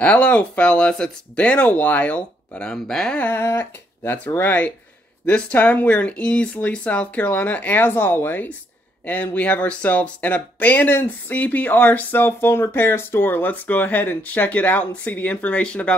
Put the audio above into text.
Hello, fellas. It's been a while, but I'm back. That's right. This time we're in Easley, South Carolina, as always, and we have ourselves an abandoned CPR cell phone repair store. Let's go ahead and check it out and see the information about